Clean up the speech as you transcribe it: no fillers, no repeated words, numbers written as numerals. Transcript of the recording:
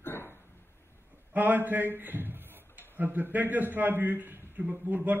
I think as the biggest tribute to Maqbool Butt.